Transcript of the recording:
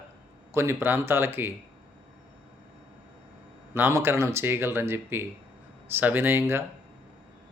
కొన్ని ప్రాంతాలకి నామకరణం చేయగలరని చెప్పి సవినయంగా.